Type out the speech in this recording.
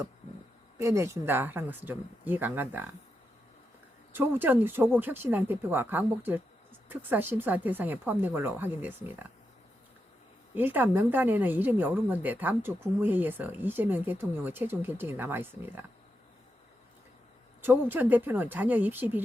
빼내준다 하는 것은 좀 이해가 안 간다. 조국 전 조국혁신당 대표가 광복절 특사 심사 대상에 포함된 걸로 확인됐습니다. 일단 명단에는 이름이 오른 건데 다음 주 국무회의에서 이재명 대통령의 최종 결정이 남아 있습니다. 조국 전 대표는 자녀 입시 비리